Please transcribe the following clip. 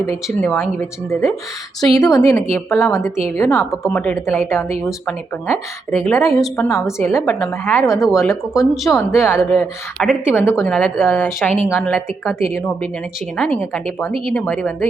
வச்சுருந்தேன், வாங்கி வச்சுருந்தது. ஸோ இது வந்து எனக்கு எப்போல்லாம் வந்து தேவையோ நான் அப்பப்போ மட்டும் எடுத்து லைட்டாக வந்து யூஸ் பண்ணிப்பேங்க. ரெகுலராக யூஸ் பண்ண அவசியம் இல்லை. பட் நம்ம ஹேர் வந்து ஓரளவுக்கு கொஞ்சம் வந்து அதோட அடர்த்தி வந்து கொஞ்சம் நல்லா ஷைனிங்காக நல்லா திக்காக தெரியணும் அப்படின்னு நினச்சிங்கன்னா நீங்கள் கண்டிப்பாக வந்து இந்த மாதிரி வந்து.